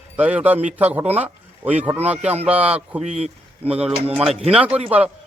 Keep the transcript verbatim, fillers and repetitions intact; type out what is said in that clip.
তাই ওটা মিথ্যা ঘটনা। ওই ঘটনাকে আমরা খুবই মানে ঘৃণা করি বা।